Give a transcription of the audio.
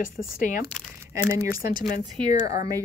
Just the stamp. And then your sentiments here are may